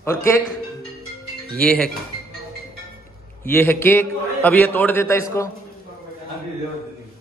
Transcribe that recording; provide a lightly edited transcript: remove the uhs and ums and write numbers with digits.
और केक ये है, ये है केक। अब ये तोड़ देता इसको।